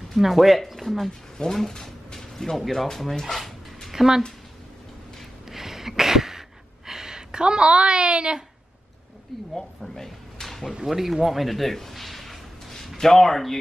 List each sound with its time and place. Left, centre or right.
0.1 s speech: centre
2.1 s dog: centre
3.9 s speech: centre
5.5 s a sound: centre
6.9 s a woman's voice: centre
9.6 s a sound: centre
10.7 s speech: centre
11.2 s a sound: centre
12.9 s speech: centre